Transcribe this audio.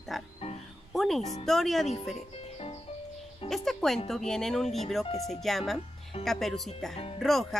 Una historia diferente. Este cuento viene en un libro que se llama Caperucita Roja.